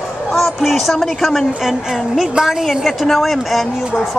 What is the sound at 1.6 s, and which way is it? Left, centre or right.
A woman's voice, centre.